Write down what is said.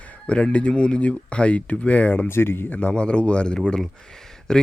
ഒരു 2 inch 3 inch height വേണം ശരിക്കും, എന്നാൽ മാത്രമേ ഉപകാരത്തിൽ പെടുള്ളൂ.